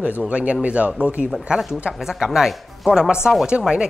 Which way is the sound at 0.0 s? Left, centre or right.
Right.